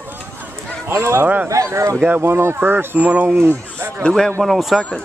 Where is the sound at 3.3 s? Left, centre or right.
Right.